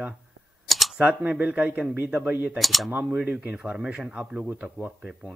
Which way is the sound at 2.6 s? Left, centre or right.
Centre.